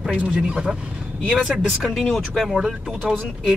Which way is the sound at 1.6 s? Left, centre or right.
Centre.